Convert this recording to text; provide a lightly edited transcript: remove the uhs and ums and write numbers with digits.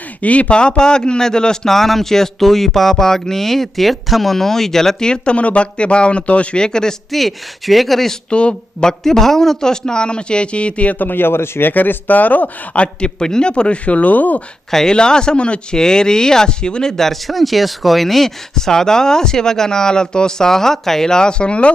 ఈ పాపాగ్ని నదిలో స్నానం చేస్తూ ఈ పాపాగ్ని తీర్థమును, ఈ జలతీర్థమును భక్తి భావనతో స్వీకరిస్తూ భక్తి భావనతో స్నానం చేసి ఈ తీర్థము ఎవరు స్వీకరిస్తారో అట్టి పుణ్యపురుషులు కైలాసమును చేరి ఆ శివుని దర్శనం చేసుకొని సదాశివగణాలతో సహా కైలాసంలో.